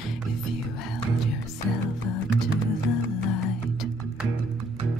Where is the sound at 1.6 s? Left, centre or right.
Left.